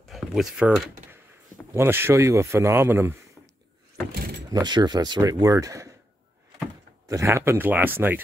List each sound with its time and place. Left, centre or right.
0.1 s speech: centre
4.1 s vehicle: right
4.5 s speech: centre
7.1 s speech: centre